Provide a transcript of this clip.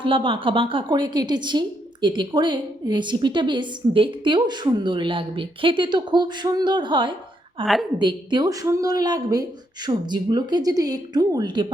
বাঁকা বাঁকা করে কেটেছি, এতে করে রেসিপিটা বেশ দেখতেও সুন্দর লাগবে, খেতে তো খুব সুন্দর হয় আর দেখতেও সুন্দর লাগবে। সবজিগুলোকে যদি একটু উল্টে।